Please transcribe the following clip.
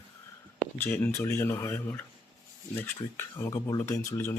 যে ইনসুলিন যেন হয় আমার নেক্সট উইক। আমাকে বললো তো ইনসুলিন।